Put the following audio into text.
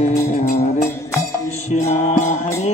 Hare Krishna Hare.